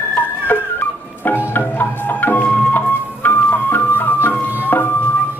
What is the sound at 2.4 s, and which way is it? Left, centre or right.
Music, left.